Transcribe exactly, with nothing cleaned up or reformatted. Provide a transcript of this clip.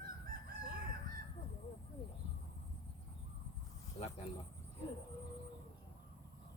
สลับกันบ่